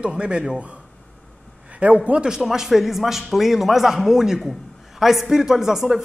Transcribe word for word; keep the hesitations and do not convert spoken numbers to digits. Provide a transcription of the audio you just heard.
Tornei melhor. É o quanto eu estou mais feliz, mais pleno, mais harmônico. A espiritualização deve